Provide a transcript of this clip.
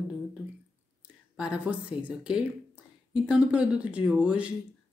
Produto para vocês, ok? Então, no produto de hoje,